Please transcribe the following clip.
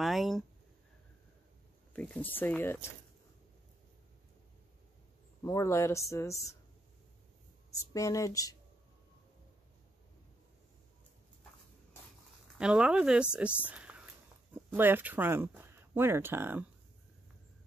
If you can see it. More lettuces, spinach. And a lot of this is left from wintertime.